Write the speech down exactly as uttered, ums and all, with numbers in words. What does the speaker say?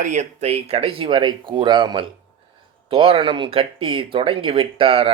காரியத்தை கடைசி வரை கூறாமல் தோரணம் கட்டி தொடங்கிவிட்டார்.